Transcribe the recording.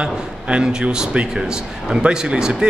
and your speakers. And basically it's a